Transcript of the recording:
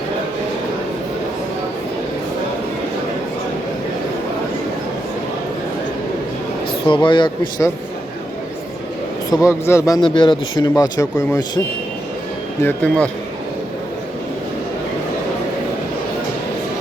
Sobayı yakmışlar. Soba güzel. Ben de bir ara düşünüyorum bahçeye koyma için. Niyetim var.